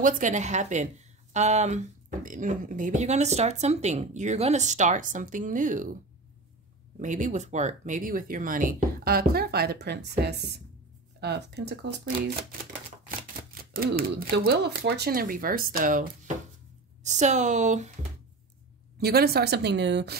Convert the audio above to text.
What's going to happen? Maybe you're going to start something. You're going to start something new. Maybe with work, maybe with your money. Clarify the Princess of Pentacles, please. Ooh, the Wheel of Fortune in reverse, though. So you're going to start something new.